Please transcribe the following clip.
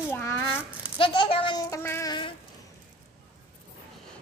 Ya. Dadah teman-teman.